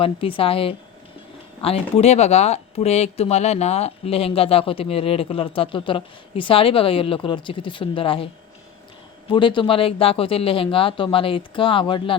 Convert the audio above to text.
One piece आहे. आणि पुढे बघा, पुढे एक तुम्हाला ना लेहंगा दाखवते मी रेड कलरचा तो. तर ही साडी बघा येल्लो कलरची किती सुंदर आहे. पुढे तुम्हाला एक दाखवते लेहंगा, तो मला इतका आवडला.